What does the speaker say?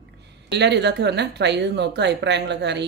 എല്ലാവരും ഇതൊക്കെ ഒന്ന് ട്രൈ ചെയ്ത് നോക്കുക, അഭിപ്രായങ്ങളൊക്കെ അറിയിക്കുക.